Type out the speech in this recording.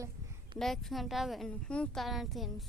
Direct આવે એનું શું કારણથી?